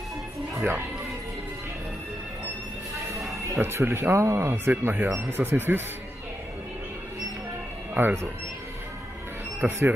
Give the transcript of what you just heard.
Ja. Natürlich, ah, seht mal her. Ist das nicht süß? Also, das hier.